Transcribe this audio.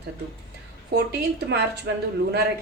14th March ಬಂದು lunar.